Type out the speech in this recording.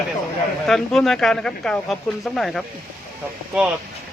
ท่านผู้อำนวยการนะครับกล่าวขอบคุณสักหน่อยครับ ครับก็